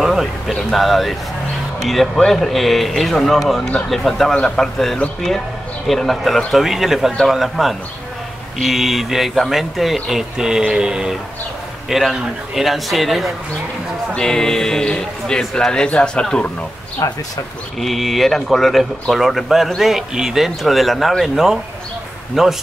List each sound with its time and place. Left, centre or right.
0.0 s a sound: centre
0.6 s speech: centre
11.9 s speech: centre
14.1 s speech: centre
17.0 s speech: left
17.7 s speech: centre